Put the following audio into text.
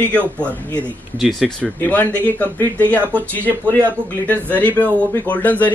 के ऊपर ये देखिए जी 650। डिमांड देखिए कंप्लीट देखिए, आपको चीजें पूरी आपको ग्लिटर जरी पे, वो भी गोल्डन जरी।